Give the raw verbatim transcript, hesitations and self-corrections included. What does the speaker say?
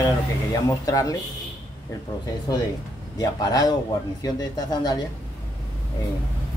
Era lo que quería mostrarles, el proceso de, de aparado o guarnición de esta sandalia. Eh,